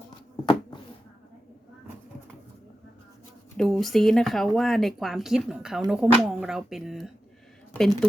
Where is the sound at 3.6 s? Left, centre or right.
Centre.